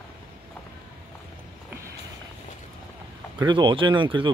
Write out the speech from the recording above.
그래도 어제는 그래도.